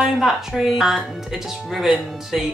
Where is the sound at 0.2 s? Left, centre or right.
Centre.